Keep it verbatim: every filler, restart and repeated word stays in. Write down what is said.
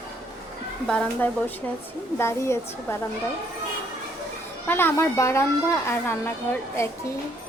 বারান্দায় বসে আছি, দাঁড়িয়ে আছি বারান্দায়। মানে আমার বারান্দা আর রান্নাঘর একই।